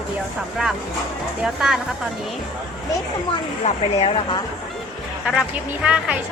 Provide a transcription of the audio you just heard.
เดียวสำหรับ เดลต้านะคะตอนนี้ เด็กสมอน หลับไปแล้วนะคะ สำหรับคลิปนี้ถ้าใครช